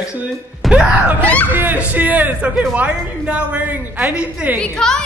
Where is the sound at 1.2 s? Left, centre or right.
Centre.